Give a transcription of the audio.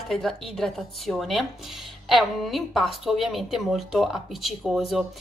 Idratazione. È un impasto ovviamente molto appiccicoso.